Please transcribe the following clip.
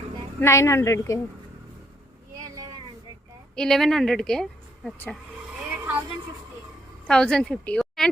900 के. ये 1100 का है. 1100 के, अच्छा. ये 1050. 1050.